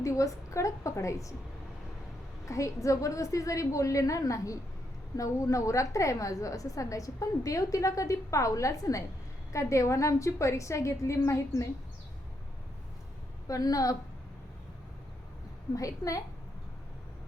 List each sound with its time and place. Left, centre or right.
0.0 s a woman's voice: left
2.5 s a woman's voice: left
13.5 s a woman's voice: left
15.7 s a woman's voice: left